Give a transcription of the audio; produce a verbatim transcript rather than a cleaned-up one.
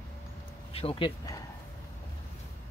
Choke it.